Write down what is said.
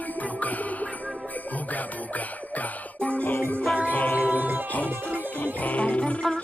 Booga, ooga booga, ga. Ho, ho, ho, ho, ho, ho.